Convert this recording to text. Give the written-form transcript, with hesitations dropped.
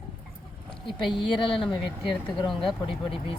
இப்போ ஈரலை நம்ம வெட்டி எடுத்துக்கிறோங்க, பொடி பொடி பீஸ்.